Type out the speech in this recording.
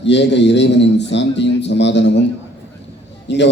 ஏக இறைவனின் சாந்தியும் சமாதானமும் இங்கே.